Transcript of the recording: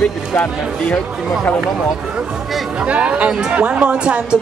Vigtigt i starten, men de må kalde nummer op. And one more time to.